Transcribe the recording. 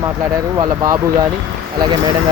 మాట్లాడారు. వాళ్ళ బాబు కానీ అలాగే మేడం.